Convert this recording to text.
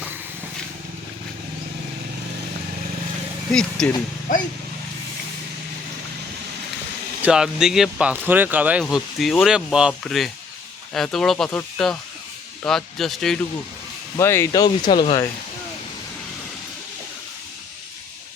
ইত্তেরি। চারদিকে পাথরে কাদায় ভর্তি। ওরে বাপরে, এত বড় পাথরটা টাচ জাস্ট এইটুকু। ভাই, এটাও বিশাল ভাই।